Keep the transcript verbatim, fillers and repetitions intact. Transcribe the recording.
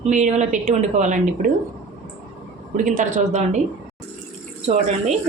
మీడియంలో పెట్టి వండుకోవాలండి. ఇప్పుడు ఉడికిన తర్వాత చూద్దామండి. చూడండి.